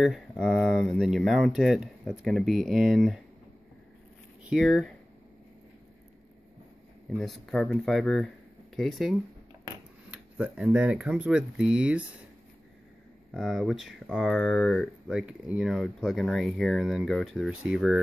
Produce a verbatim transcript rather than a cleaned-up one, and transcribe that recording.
Um, and then you mount it. That's gonna be in here in this carbon fiber casing. And then it comes with these, uh, which are like, you know, plug in right here and then go to the receiver.